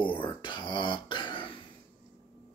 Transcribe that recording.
Talk.